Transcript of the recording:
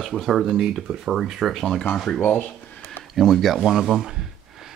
With her the need to put furring strips on the concrete walls, and we've got one of them.